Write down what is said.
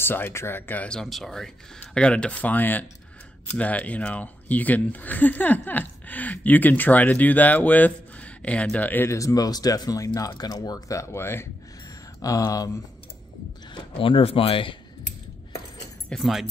Sidetrack, guys. I'm sorry. I got a Defiant that, you know, you can you can try to do that with, and it is most definitely not going to work that way. I wonder if my